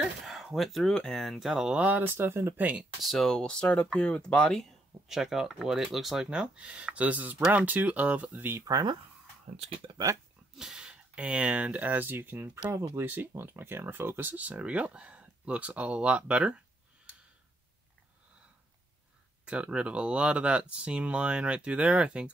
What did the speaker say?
Went through and got a lot of stuff into paint. So we'll start up here with the body. We'll check out what it looks like now. So this is round 2 of the primer. Let's get that back. And as you can probably see, once my camera focuses, there we go. Looks a lot better. Got rid of a lot of that seam line right through there. I think